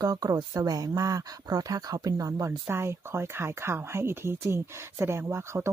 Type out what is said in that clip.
ก็โกรธแสวงมาก เพราะถ้าเขาเป็นหนอนบ่อนไส้คอยขายข่าวให้อิทธิจริง แสดงว่าเขาต้อง